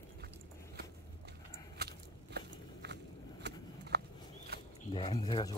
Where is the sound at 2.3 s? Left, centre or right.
Right.